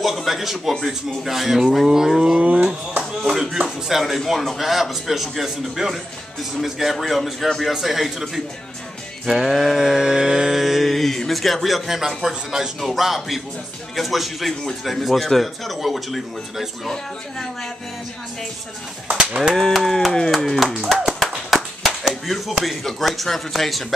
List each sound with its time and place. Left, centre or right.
0.0 s a man's voice: centre
2.4 s cattle: right
3.2 s a sound: centre
3.6 s a man's voice: centre
9.2 s mantra: centre
12.2 s a man's voice: centre
19.0 s cattle: centre
19.5 s a man's voice: centre
20.9 s clapping: centre
22.2 s a man's voice: centre